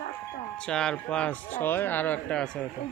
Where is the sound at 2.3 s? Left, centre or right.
Centre.